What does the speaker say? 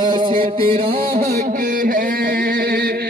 से तेरा हक है।